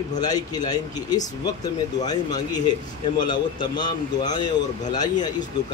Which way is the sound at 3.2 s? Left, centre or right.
Centre.